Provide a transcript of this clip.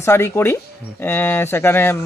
Nursery করি, সেখানে।